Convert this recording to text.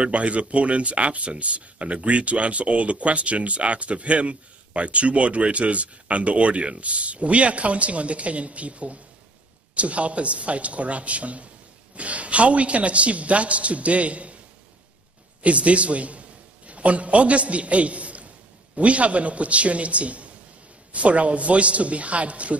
By his opponent's absence and agreed to answer all the questions asked of him by two moderators and the audience. We are counting on the Kenyan people to help us fight corruption. How we can achieve that today is this way. On August the 8th, we have an opportunity for our voice to be heard through